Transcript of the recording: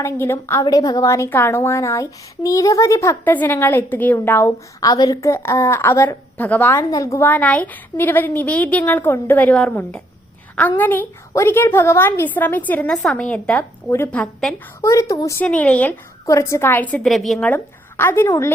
ആണെങ്കിലും അവിടെ ഭഗവാനെ കാണുവാനായി നിരവധി ഭക്തജനങ്ങൾ എത്തുകയുണ്ടാവും. അവർ ഭഗവാൻ നൽകുവാനായി നിരവധി നിവേദ്യങ്ങൾ കൊണ്ടുവരുവാറുമുണ്ട്. അങ്ങനെ ഒരിക്കൽ ഭഗവാൻ വിശ്രമിച്ചിരുന്ന സമയത്ത് ഒരു ഭക്തൻ ഒരു തൂശനിലയിൽ കുറച്ച് കാഴ്ചദ്രവ്യങ്ങളും അതിനുള്ളിൽ